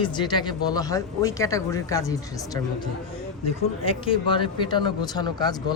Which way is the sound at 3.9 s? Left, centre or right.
Centre.